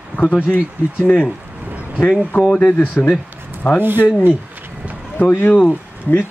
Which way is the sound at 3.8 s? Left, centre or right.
Right.